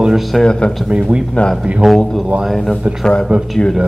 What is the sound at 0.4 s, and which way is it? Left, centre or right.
Speech, left.